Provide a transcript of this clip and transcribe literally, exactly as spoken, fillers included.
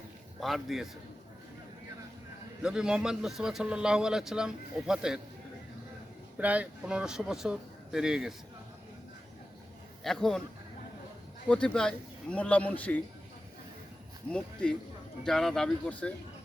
ভার দিয়েছে। নবী মোহাম্মদ মুস্তফা সাল্লাল্লাহু আলাইহি সাল্লাম ওফাতের প্রায় পনেরোশো বছর পেরিয়ে গেছে। এখন কতিপয় মোল্লা মুন্সি মুফতি যারা দাবি করছে।